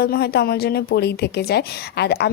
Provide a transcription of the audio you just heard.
হয়তো আমার জন্য পড়েই থেকে যায়। আর আমি।